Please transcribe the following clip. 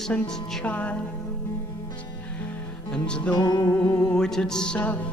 Child, and though it had suffered.